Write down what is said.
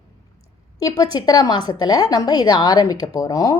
இப்போ சித்திரை மாதத்தில் நம்ம இதை ஆரம்பிக்க போகிறோம்.